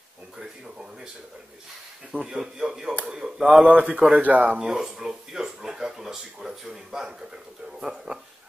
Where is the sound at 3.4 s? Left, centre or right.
Right.